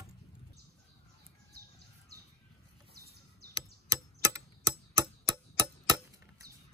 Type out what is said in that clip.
(no speech)